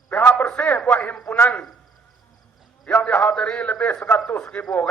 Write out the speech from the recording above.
Pihak bersih buat himpunan yang dihadiri lebih 100,000 orang.